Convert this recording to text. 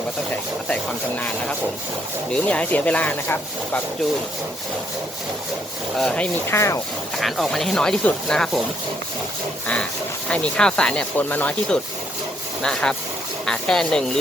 ก็ต้องใช้อาศัยความชำนาญนะครับผม หรือไม่อยากให้เสียเวลานะครับ ปรับจูน ให้มีข้าวสารออกมาให้น้อยที่สุดนะครับผม ให้มีข้าวสารเนี่ยปนมาน้อยที่สุด นะครับ แค่หนึ่งหรือ